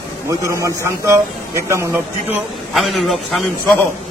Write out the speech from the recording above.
মহিতুর রহমান শান্ত, একরামুল হক টিটু, আমিনুল হক শামীম সহ।